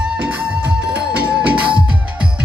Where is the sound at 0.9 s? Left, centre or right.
Centre.